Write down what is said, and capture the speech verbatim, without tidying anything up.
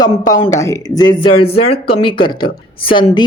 Compound आहे जे जळजळ कमी करतं, संधी.